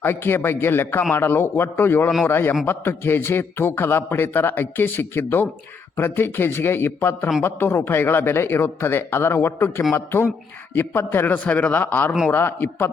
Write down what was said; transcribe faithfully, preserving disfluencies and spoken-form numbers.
ಅಕ್ಕಿಯ ಬಗ್ಗೆ ಲೆಕ್ಕ ಮಾಡಲು ಒಟ್ಟು ಏಳುನೂರ ಎಂಬತ್ತು ಕೆ ಜಿ ತೂಕದ ಪಡಿತರ ಅಕ್ಕಿ ಸಿಕ್ಕಿದ್ದು, ಪ್ರತಿ ಕೆ ಜಿಗೆ ಇಪ್ಪತ್ತೊಂಬತ್ತು ರೂಪಾಯಿಗಳ ಬೆಲೆ ಇರುತ್ತದೆ. ಅದರ ಒಟ್ಟು ಕಿಮ್ಮತ್ತು ಇಪ್ಪತ್ತೆರಡು ಸಾವಿರದ ಆರುನೂರ ಇಪ್ಪತ್ತು.